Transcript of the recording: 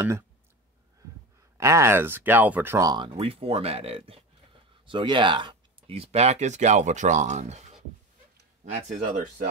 As Galvatron, reformatted. So yeah, he's back as Galvatron. That's his other self.